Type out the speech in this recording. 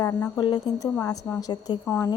রান্না করলে কিন্তু মাছ মাংসের থেকে অনেক।